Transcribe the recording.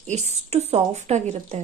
ಎಷ್ಟು ಸಾಫ್ಟಾಗಿರುತ್ತೆ.